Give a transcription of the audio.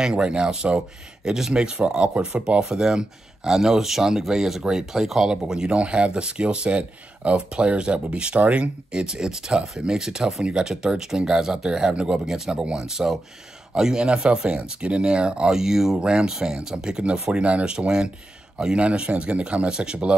Right now, so it just makes for awkward football for them. I know Sean McVay is a great play caller, but when you don't have the skill set of players that would be starting, it's tough. It makes it tough when you got your third string guys out there having to go up against number one. So all you NFL fans, get in there. All you Rams fans, I'm picking the 49ers to win. All you Niners fans, get in the comment section below.